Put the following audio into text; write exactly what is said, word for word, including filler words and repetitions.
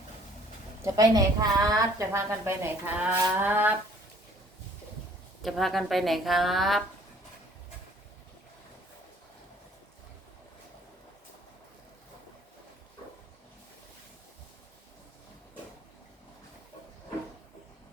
จะไปไหนครับ จะพากันไปไหนครับ จะพากันไปไหนครับ